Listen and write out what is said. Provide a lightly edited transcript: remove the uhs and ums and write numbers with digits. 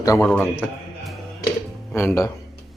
ಮಾಡೋಣಂತೆ. And.